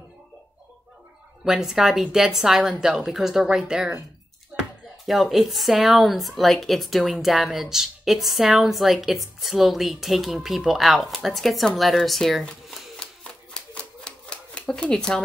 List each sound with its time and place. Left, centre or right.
1.4 s a woman's voice: centre
4.5 s a sound: centre
5.0 s a woman's voice: centre
13.0 s typewriter: centre